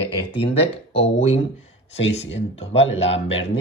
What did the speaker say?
Steam Deck o Win 600, ¿vale? La Anbernic